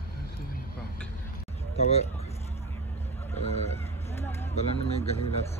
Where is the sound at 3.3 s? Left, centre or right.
Centre.